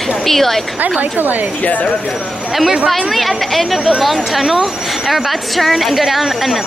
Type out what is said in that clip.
Be like, I like the lights. Yeah, they were good. And we're finally at the end of the long tunnel, and we're about to turn and go down another.